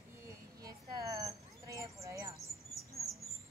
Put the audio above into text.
Y esta estrella por allá.